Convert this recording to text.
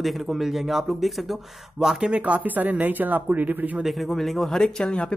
देखने को मिल जाएंगे। आप लोग देख सकते हो वाकई में काफी सारे नए चैनल आपको DD free dish में देखने को मिलेंगे और हर एक चैनल यहाँ पे।